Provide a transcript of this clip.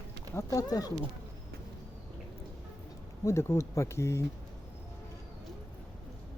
আস্তে আস্তে আসো। ওই দেখো উট পাখি।